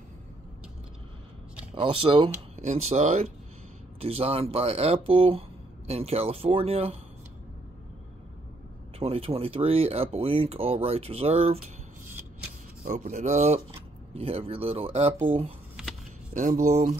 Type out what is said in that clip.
Also inside, designed by Apple in California, 2023, Apple Inc., all rights reserved. Open it up. You have your little Apple emblem.